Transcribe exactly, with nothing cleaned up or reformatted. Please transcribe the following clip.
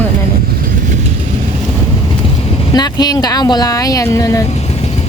นั่นน่ะ นักแห้งก็เอาบ่หลายอันนั้นน่ะ